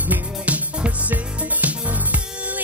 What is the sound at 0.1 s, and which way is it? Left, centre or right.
Music, right.